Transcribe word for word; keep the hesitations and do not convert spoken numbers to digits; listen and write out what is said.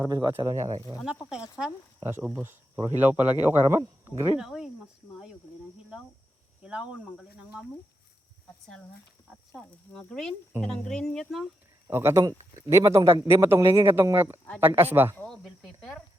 Harvest ko atsal niya kay. Ano pa kay atsal? Nas ubos. Pero hilaw pa lagi. Okay raman. Green. Wala, oy, mas maayo gali ng hilaw. Hilawon man gali ng mamo. Atsal nga. Atsal. Nga green, kanang green yut no. O katong di man tong tag- di man tong lingin katong mga tag-as ba? Oh, bell pepper.